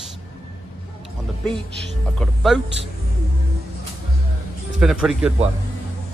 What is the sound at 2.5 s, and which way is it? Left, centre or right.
Speech, centre.